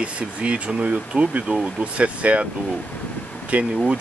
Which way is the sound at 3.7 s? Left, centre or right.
Centre.